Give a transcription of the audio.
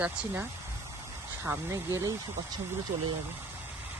যাচ্ছি না, সামনে গেলেই সব কচ্ছপগুলো চলে যাবে।